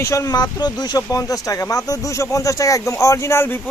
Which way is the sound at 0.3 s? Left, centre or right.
Left.